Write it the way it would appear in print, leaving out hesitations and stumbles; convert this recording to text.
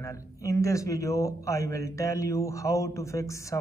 In this video I will tell you how to fix.